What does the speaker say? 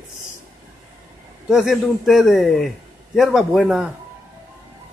Estoy haciendo un té de hierbabuena.